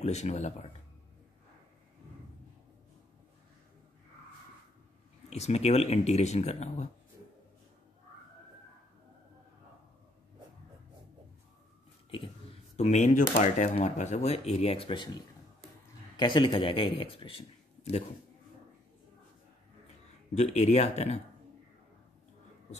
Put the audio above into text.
Calculation वाला part, इसमें केवल इंटीग्रेशन करना होगा, ठीक है। तो मेन जो पार्ट है हमारे पास है वो है एरिया एक्सप्रेशन लिखना। कैसे लिखा जाएगा एरिया एक्सप्रेशन? देखो जो एरिया आता है ना।